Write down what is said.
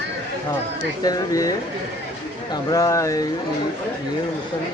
হ্যাঁ, খ্রিস্টানের বিয়ে। আমরা এই বিয়ের অনুষ্ঠান।